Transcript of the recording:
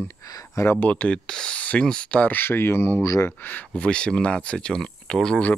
Работает сын старший, ему уже 18, он тоже уже.